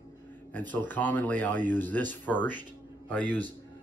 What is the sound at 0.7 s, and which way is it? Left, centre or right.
A man's voice, centre.